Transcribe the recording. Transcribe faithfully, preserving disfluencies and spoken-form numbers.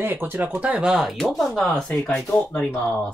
で、こちら答えはよんばんが正解となります。